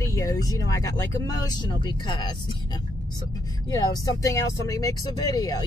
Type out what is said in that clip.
Videos, you know, I got like emotional because, you know, something else, somebody makes a video.